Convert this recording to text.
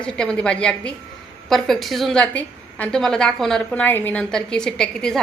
शिट्ट्यामध्ये भाजी अगदी परफेक्ट शिजून जाते. आणि तुम्हाला दाखवणार पण आहे मी नंतर की शिट्ट्या किती झाल्या.